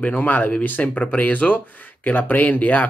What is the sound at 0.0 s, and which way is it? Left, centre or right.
Speech, left.